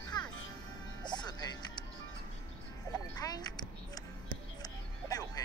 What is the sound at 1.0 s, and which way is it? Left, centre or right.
Music, centre.